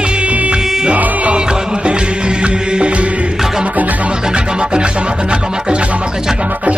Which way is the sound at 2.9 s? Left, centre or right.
Right.